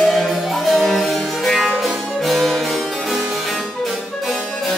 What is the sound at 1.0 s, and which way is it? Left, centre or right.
Harpsichord, centre.